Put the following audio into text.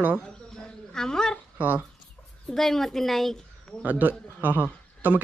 ଆମର? ହଁ। ଦଇମତି ନାୟକ। ହଁ, ହଁ। ତମ।